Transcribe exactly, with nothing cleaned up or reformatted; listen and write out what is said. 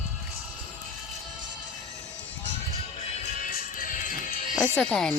벌써 다 했네.